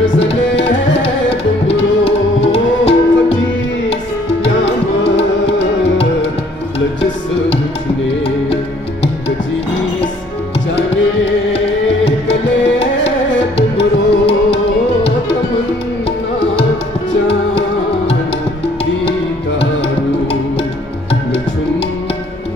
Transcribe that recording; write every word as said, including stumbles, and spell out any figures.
Zale bungro फटीस यामत लजस वुचने गजीस जाने गले बुमरो तमन्ना चान दीदारू। मछुम।